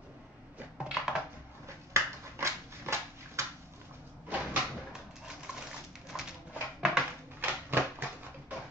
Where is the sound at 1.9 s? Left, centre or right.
Right.